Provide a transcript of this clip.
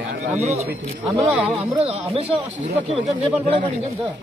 हाम्रो हमेसा अस्तित्व के भन्छ, नेपालबाटै बनिन्छ नि त।